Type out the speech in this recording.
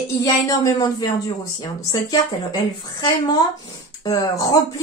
Il y a énormément de verdure aussi, hein. Cette carte, elle est vraiment remplie.